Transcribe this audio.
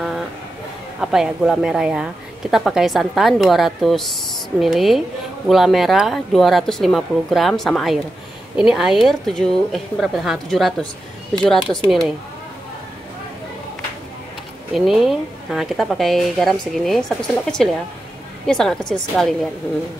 Apa ya, gula merah ya. Kita pakai santan 200 ml, gula merah 250 gram sama air. Ini air 700 ml. Ini, nah kita pakai garam segini, 1 sendok kecil ya. Ini sangat kecil sekali, lihat.